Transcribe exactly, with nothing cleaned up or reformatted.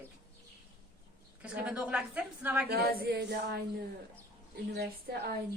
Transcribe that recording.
Keşke ben de okula gitseydim, sınava gireydim. Raziye ile aynı üniversite, aynı.